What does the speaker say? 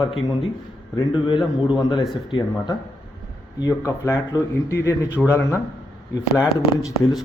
Parking ఉంది. 2300 SFT అనమాట. ఈ యొక్క ఫ్లాట్లో ఇంటీరియర్ని చూడాలన్నా, ఈ ఫ్లాట్ గురించి తెలుసు.